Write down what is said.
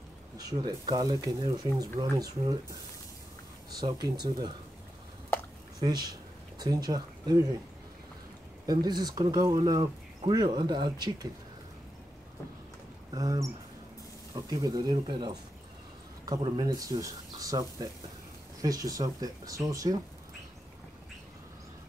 Make sure that garlic and everything's running through it, soak into the fish, ginger, everything. And this is going to go on our grill under our chicken. I'll give it a little bit of a couple of minutes to soak that fish, to soak that sauce in.